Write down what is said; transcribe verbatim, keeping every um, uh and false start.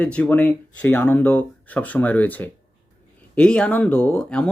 জীবনে সেই আনন্দ সবসময় রয়েছে। এই আনন্দ এমন।